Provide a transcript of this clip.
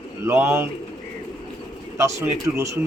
Long, তার সঙ্গে একটু রসুন।